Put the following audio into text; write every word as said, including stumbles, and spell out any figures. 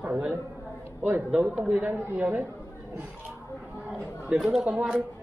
Thẳng người lên. Ôi, giấu cái phong bì ra nhiều thế. Để cô dâu cầm hoa đi.